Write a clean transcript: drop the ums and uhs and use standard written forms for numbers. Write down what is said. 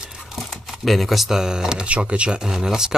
Bene, questo è ciò che c'è nella scatola.